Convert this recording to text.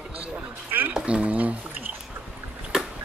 Mm.